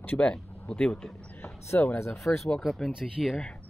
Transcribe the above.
Too bad. We'll deal with it. So as I first walk up into here,